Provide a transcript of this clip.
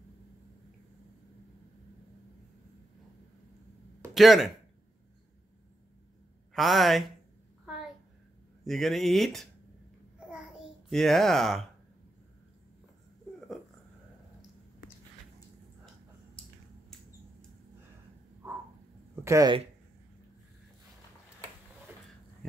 Kiernan. Hi. Hi. You gonna eat? Yeah. Okay.